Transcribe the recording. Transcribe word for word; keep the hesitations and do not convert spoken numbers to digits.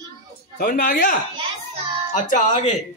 समझ में आ गया? अच्छा आगे।